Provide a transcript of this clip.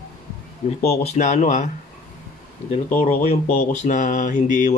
Yung focus na ano ah. Tinuturo ko yung focus na hindi.